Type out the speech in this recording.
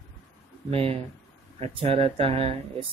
में अच्छा रहता है। इस।